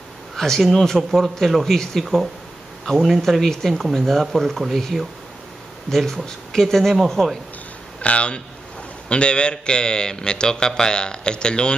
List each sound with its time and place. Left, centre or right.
0.4 s a man's voice: centre
8.0 s a man's voice: left